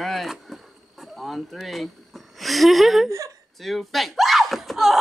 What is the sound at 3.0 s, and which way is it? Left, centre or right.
Chuckle, right.